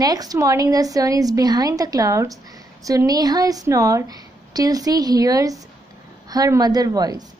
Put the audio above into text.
Next morning the sun is behind the clouds, so Neha snores till she hears her mother voice.